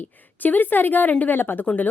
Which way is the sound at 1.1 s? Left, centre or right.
Left.